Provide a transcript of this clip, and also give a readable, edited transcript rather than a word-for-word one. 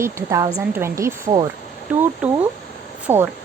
2024, 2 to 4.